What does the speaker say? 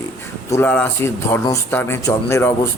তুলা রাশির ধনস্থানে চন্দ্রের অবস্থান।